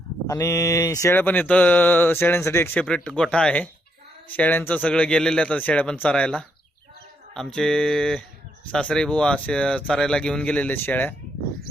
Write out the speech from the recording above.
आणि शेळ्या पण इथं, शेळ्यांसाठी एक सेपरेट गोठा आहे. शेळ्यांचं सगळं गेलेलं आहे, आता शेळ्या पण चरायला आमचे सासरे बुवा असे चरायला घेऊन गेलेले आहेत शेळ्या.